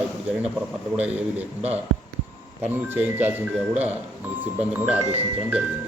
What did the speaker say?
ఇప్పుడు జరిగిన పొరపాట్లు కూడా ఏవి లేకుండా పనులు చేయించాల్సిందిగా కూడా మరి సిబ్బందిని కూడా ఆదేశించడం జరిగింది.